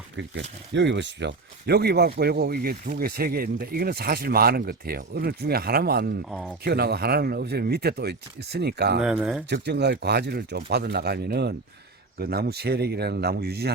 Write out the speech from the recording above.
그러니까 여기 보십시오. 여기 받고 요거 이게 두 개, 세 개 있는데 이거는 사실 많은 것 같아요. 어느 중에 하나만 튀어나오고 하나는 없으면 밑에 또 있으니까 네네. 적정하게 과지를 좀 받아 나가면은 그 나무 세력이라는 나무 유지하는.